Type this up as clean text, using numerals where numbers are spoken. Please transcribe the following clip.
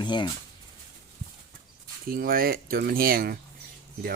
แห้ง ทิ้งไว้จนมันแห้ง เดี๋ยว